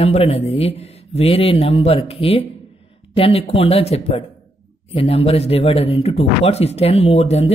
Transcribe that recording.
Number అనేది వేరే నెంబర్కి 10 ఎక్కువ ఉండాలని చెప్పాడు. A number is divided into two parts, is 10 more than the